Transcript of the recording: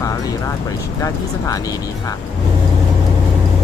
ฟ้าลีลาศบริดจ์ได้ที่สถานีนี้ค่ะ